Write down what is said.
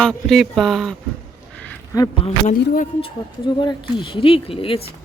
বাপরে বাপ, আর বাঙালিরও এখন ছট পুজো করা কি হিড়িক লেগেছে।